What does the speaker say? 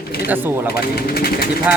นี่จะสู้ละวันนี้กะสิพา